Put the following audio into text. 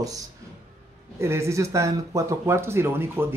El ejercicio está en 4 cuartos y lo único